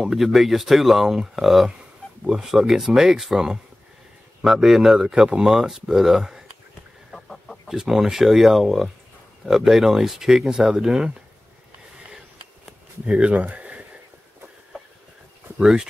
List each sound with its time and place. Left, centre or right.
0.0 s speech: centre
7.6 s speech: centre
13.0 s speech: right
15.6 s speech: centre